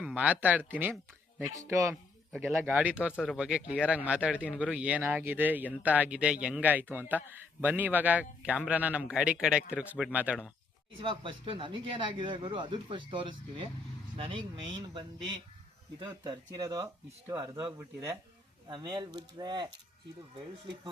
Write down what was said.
ಮಾತಾಡ್ತೀನಿ. ನೆಕ್ಸ್ಟು ಇವಾಗೆಲ್ಲ ಗಾಡಿ ತೋರ್ಸೋದ್ರ ಬಗ್ಗೆ ಕ್ಲಿಯರಾಗಿ ಮಾತಾಡ್ತೀನಿ ಗುರು, ಏನಾಗಿದೆ, ಎಂತ ಆಗಿದೆ, ಹೆಂಗಾಯ್ತು ಅಂತ. ಬನ್ನಿ, ಇವಾಗ ಕ್ಯಾಮ್ರಾನ ನಮ್ಮ ಗಾಡಿ ಕಡೆಗೆ ತಿರುಗಿಸ್ಬಿಟ್ಟು ಮಾತಾಡೋಣ. ಇವಾಗ ಫಸ್ಟು ನನಗೇನಾಗಿದೆ ಗುರು, ಅದನ್ನ ಫಸ್ಟ್ ತೋರಿಸ್ತೀನಿ. ನನಗೆ ಮೈನ್ ಬಂದು ಇದು ತರ್ಚಿರೋದು ಇಷ್ಟು ಅರ್ಧೋಗ್ಬಿಟ್ಟಿದೆ. ಆಮೇಲೆ ಬಿಟ್ಟರೆ ಇದು ಬೆಲ್ಟ್ ಸ್ಲಿಪ್.